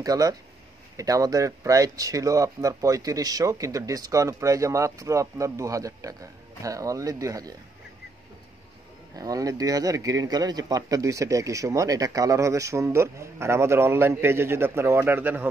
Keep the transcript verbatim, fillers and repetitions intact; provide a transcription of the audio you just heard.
Colour. এটা আমাদের price ছিল আপনার পঁয়ত্রিশশো, কিন্তু ডিসকাউন্ট প্রাইজে মাত্র আপনার দু হাজার টাকা। হ্যাঁ, অনলি দুই হাজার। হ্যাঁ, অনলি দুই হাজার। গ্রিন কালার, যে পাটটা দুই সেট একই সমান, এটা কালার হবে সুন্দর। আর আমাদের অনলাইন পেজে যদি আপনারা অর্ডার দেন।